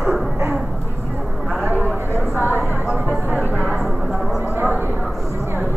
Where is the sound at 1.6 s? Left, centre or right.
Right.